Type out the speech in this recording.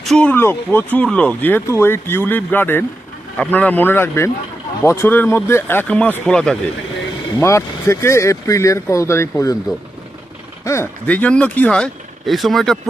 প্রচুর লোক, প্রচুর লোক। যেহেতু এই টিউলিপ গার্ডেন আপনারা মনে রাখবেন বছরের মধ্যে এক মাস খোলা থাকে, মার্চ থেকে এপ্রিলের কত তারিখ পর্যন্ত। হ্যাঁ, যেই জন্য কি হয় এই সময়টা।